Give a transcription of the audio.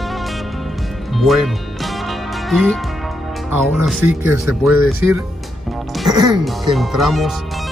Bueno, y ahora sí que se puede decir que entramos.